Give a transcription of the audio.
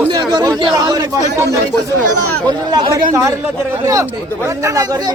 Original Aghori కారులో తిరగదు. Original Aghori.